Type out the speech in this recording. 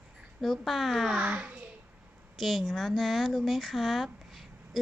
รู้เปล่า เก่งแล้วนะ รู้ไหมครับ